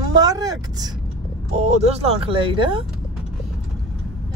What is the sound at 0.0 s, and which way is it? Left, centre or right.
Vehicle, centre.